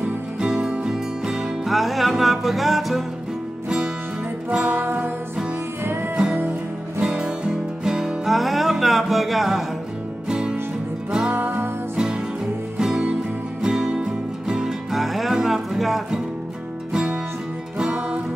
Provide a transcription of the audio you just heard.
I have not forgotten. Je n'ai pas oublié. I have not forgotten. Je n'ai pas oublié. I have not forgotten. Je n'ai pas.